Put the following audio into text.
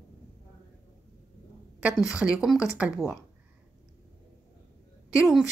كتنفخ لكم وكتقلبوها. ديروهم في.